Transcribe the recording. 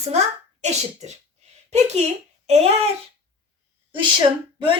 Eşittir. Peki eğer ışın böyle